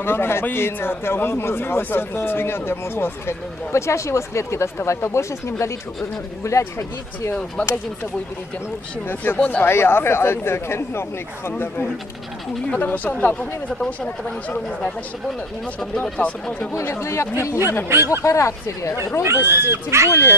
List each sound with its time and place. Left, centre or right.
0.0 s speech: left
9.2 s speech: left
9.7 s speech: left
12.7 s speech: left
16.0 s speech: centre
16.8 s speech: left
17.8 s speech: right
18.2 s speech: left
19.4 s speech: right
20.1 s speech: left